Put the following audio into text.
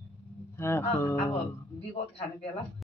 आहो। अब बिगौत खाने बेला।